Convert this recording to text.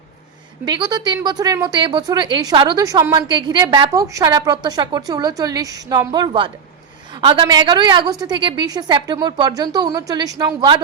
বিগত 3 বছরের মতো এবছর এই শারদ সম্মানকে ঘিরে ব্যাপক সাড়া প্রত্যাশা করছে 39 নম্বর ওয়ার্ড। আগামী 11ই আগস্ট থেকে 20শে সেপ্টেম্বর পর্যন্ত 39 নং ওয়ার্ড।